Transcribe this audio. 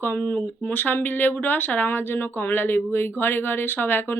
মোসাম্বি লেবু রস আর আমার জন্য কমলা লেবু। এই ঘরে ঘরে সব এখন।